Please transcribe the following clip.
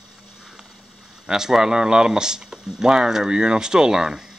That's where I learned a lot of my wiring every year, and I'm still learning.